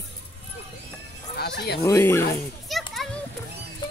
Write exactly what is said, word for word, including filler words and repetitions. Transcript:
Wih.